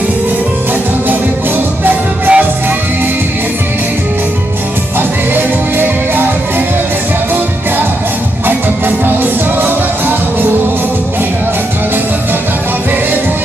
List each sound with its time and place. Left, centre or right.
1.9 s music: right
4.9 s music: right
8.5 s music: right